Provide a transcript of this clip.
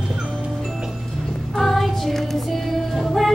I choose you.